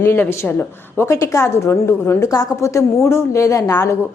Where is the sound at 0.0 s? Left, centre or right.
Centre.